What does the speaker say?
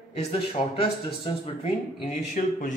Is the shortest distance between initial position.